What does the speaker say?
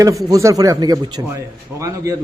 এখানে পৌঁছার পরে আপনি গিয়ে বুঝছেন? হয়, ওখানে গিয়ে।